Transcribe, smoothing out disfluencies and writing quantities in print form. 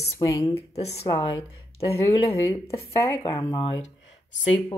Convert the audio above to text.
Swing, the slide, the hula hoop, the fairground ride. Super.